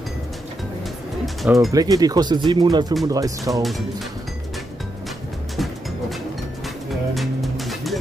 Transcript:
Blackie, die kostet 735.000.